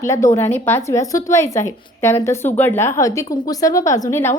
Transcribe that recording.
आपल्या दोराने 5 वेळा सुतवायचं आहे. त्यानंतर सुगडला हळदी कुंकू सर्व बाजूने लावून.